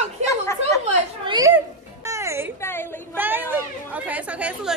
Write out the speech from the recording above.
Kill him too much, friend. Hey, Bailey. Bailey. Okay, it's okay. It's a little.